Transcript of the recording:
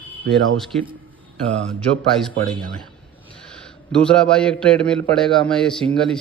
Ware house की जो price पड़ेगी हमें। दूसरा भाई एक ट्रेडमिल पड़ेगा हमें, ये सिंगल ही।